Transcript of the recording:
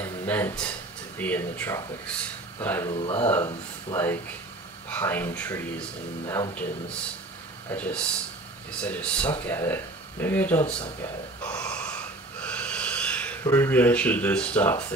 I'm meant to be in the tropics, but I love like pine trees and mountains. I guess I just suck at it. Maybe I don't suck at it. Maybe I should just stop.